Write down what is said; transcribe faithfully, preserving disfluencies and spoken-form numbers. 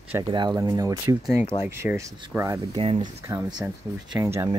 Check it out. Let me know what you think. Like, share, subscribe. Again, this is Common Sense Loose Change. I'm